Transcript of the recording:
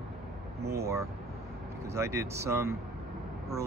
more because I did some early.